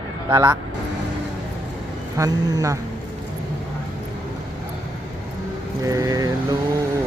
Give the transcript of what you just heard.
ได้ละ ฮันนะ Yellow.